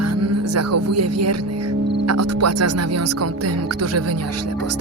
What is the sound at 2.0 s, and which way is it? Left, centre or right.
Speech, right.